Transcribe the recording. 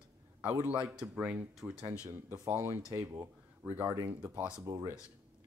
I would like to bring to attention the following table regarding the possible risk.